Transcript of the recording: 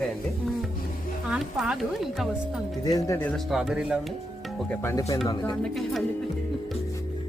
అండి. ఆన్ పాదు ఇంకా వస్తుంది. ఇదేంటంటే ఏదో స్ట్రాబెర్రీలా ఉంది. ఓకే, పండిపోయింది దొండకాయ. దొండకాయ పండిపోయింది.